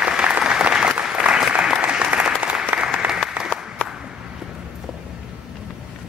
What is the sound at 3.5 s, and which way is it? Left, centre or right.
Applause, left.